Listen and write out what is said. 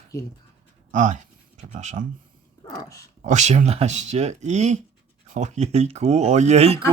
Kilka. Aj, przepraszam. Proszę. 18 i... Ojejku, ojejku.